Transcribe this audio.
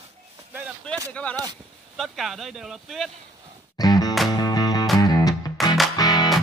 Đây là tuyết rồi các bạn ơi. Tất cả đây đều là tuyết.